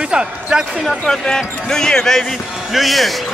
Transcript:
Shout out to Sports, man. New year, baby. New year.